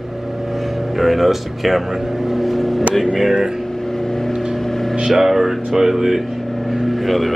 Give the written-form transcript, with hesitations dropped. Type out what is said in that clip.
You already know it's the camera, big mirror, shower, toilet. You know the